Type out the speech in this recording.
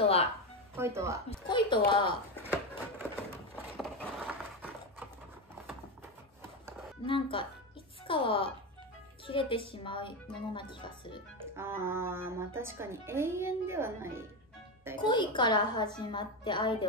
とは。恋とは。恋とはなんかいつかは切れてしまうものな気がする。あー、まあ確かに永遠ではない。恋から始まって愛で。